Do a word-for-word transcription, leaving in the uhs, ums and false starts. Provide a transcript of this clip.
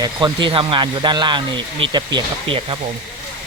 แต่คนที่ทำงานอยู่ด้านล่างนี่มีแต่เปียกกับเปียกครับผม